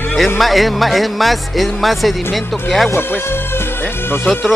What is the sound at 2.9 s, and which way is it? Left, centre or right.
Speech, left.